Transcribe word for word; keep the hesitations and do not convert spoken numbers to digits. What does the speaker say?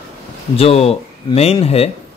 जो मेन है।